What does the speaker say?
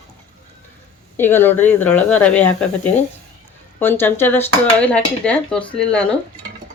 ಈಗ ನೋಡಿರಿ, ಇದ್ರೊಳಗೆ ರವೆ ಹಾಕಾಕತ್ತೀನಿ. ಒಂದು ಚಮಚದಷ್ಟು ಆಯಿಲ್ ಹಾಕಿದ್ದೆ, ತೋರಿಸ್ಲಿಲ್ಲ ನಾನು.